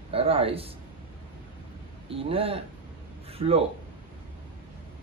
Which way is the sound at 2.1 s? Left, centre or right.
Centre.